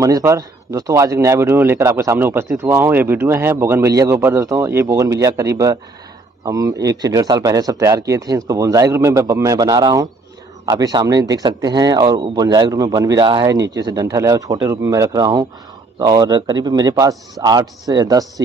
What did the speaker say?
मनीष पर। दोस्तों आज एक नया वीडियो लेकर आपके सामने उपस्थित हुआ हूँ। ये वीडियो है बोगनवेलिया के ऊपर। दोस्तों ये बोगनवेलिया करीब हम 1 से 1.5 साल पहले सब तैयार किए थे। इसको बोनसाई ग्रुप में मैं बना रहा हूँ। आप ये सामने देख सकते हैं और बोनसाई ग्रुप में बन भी रहा है। नीचे से डंठल है और छोटे रूप में मैं रख रहा हूँ। और करीब मेरे पास 8 से 10।